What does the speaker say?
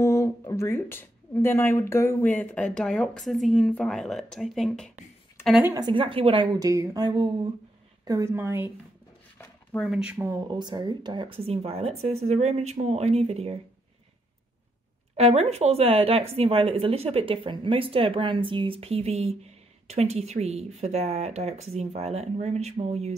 Route, then I would go with a dioxazine violet, I think. And I think that's exactly what I will do. I will go with my Roman Szmal also, dioxazine violet. So this is a Roman Szmal only video. Roman Szmal's dioxazine violet is a little bit different. Most brands use PV23 for their dioxazine violet, and Roman Szmal use